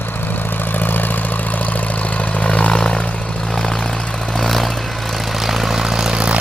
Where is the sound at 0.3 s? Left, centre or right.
Left.